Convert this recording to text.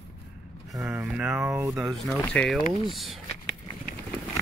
No, there's no tails.